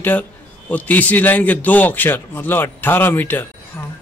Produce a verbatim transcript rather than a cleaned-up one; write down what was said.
Metre और तीसरी line के दो अक्षर मतलब अट्ठारह मीटर। हाँ।